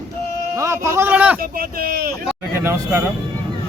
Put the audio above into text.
అందరికీ నమస్కారం.